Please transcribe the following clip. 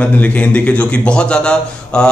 ने लिखे हिंदी के, जो कि बहुत ज़्यादा।